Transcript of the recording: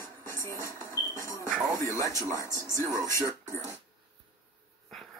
2, 1. All the electrolytes, zero sugar.